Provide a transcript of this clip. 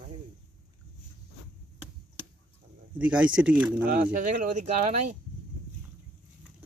এদিকে আইসছে ঠিকই কিন্তু না। শেষ হয়ে গেল, ওদিক গাড়া নাই।